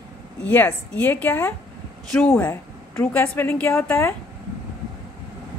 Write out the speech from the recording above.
Yes, ये क्या है? ट्रू है। ट्रू का स्पेलिंग क्या होता है?